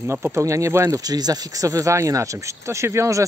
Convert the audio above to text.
No, popełnianie błędów, czyli zafiksowywanie na czymś. To się wiąże